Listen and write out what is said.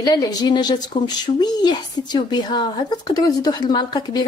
الا العجينة جاتكم شوية حسيتيو بها هذا، تقدروا تزيدوا واحد المعلقة كبيرة.